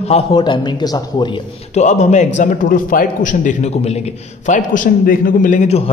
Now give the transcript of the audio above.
Half hour timing के साथ हो रही है। तो अब हमें एग्जाम में टोटल 5 क्वेश्चन देखने को मिलेंगे। 5 क्वेश्चन देखने को मिलेंगे जो।